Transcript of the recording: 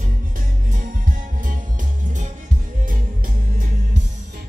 (no speech)